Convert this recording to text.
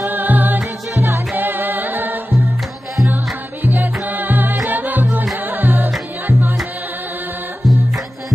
እችላለሁ። መከራ ቢገጥመኝ ለበጎ ነው ብዬ አልፋለሁ።